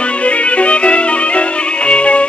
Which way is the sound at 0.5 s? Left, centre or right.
Left.